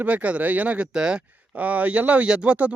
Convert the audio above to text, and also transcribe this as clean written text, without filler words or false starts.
ಇರಬೇಕಾದ್ರೆ ಏನಾಗುತ್ತೆ, ಎಲ್ಲ ಯದ್ವತ್ತದ್ವ.